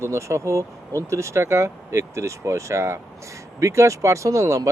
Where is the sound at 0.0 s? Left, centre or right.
Right.